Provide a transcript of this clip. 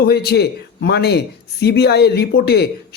হয়েছে, মানে সিবিআইয়ের রিপোর্টে।